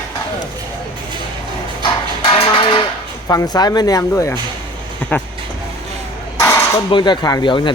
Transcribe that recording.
ทำไมฝั่งซ้ายไม่แนมด้วยอ่ะ คนเบิ่งแต่ข้างเดียวเนี่ย